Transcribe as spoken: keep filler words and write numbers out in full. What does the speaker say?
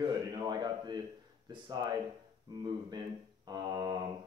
Good, you know, I got the, the side movement. Um,